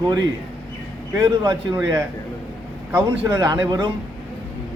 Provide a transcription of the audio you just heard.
கோரி பேரூராட்சியினுடைய கவுன்சிலர் அனைவரும்.